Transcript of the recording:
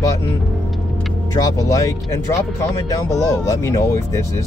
Button, drop a like, and drop a comment down below. Let me know if this is